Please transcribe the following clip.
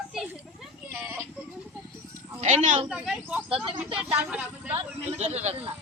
এই নাও।